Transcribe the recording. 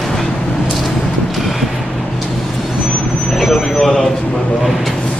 Ain't gonna be going on too much long.